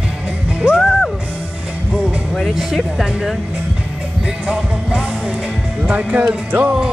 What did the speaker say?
Woo! When it shifts and Like a dog.